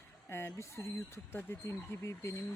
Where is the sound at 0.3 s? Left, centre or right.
Left.